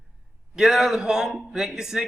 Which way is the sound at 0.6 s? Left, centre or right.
Centre.